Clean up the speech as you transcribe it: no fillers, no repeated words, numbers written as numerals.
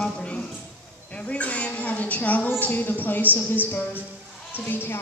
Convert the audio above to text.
Property. Every man had to travel to the place of his birth to be counted.